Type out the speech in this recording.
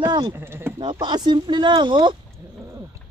Lang. Napakasimple lang, oh.